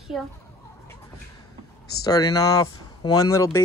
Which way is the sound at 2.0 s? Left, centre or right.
Centre.